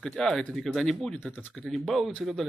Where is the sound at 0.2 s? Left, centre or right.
Centre.